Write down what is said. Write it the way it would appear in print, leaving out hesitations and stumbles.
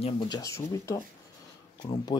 Andiamo già subito con un po'